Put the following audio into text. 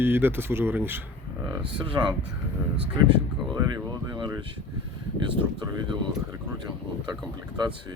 І де ти служив раніше? Сержант Скрипченко Валерій Володимирович, інструктор відділу рекрутингу та комплектації.